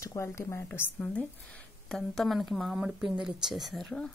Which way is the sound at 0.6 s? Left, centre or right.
Left.